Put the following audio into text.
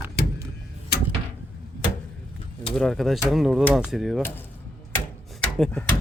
Öbür arkadaşlarım da orada dans ediyor bak.